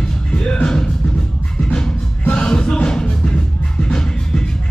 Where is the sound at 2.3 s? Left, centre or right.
Centre.